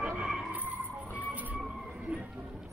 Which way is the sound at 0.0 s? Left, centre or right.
Centre.